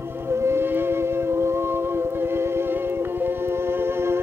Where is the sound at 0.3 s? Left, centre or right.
Right.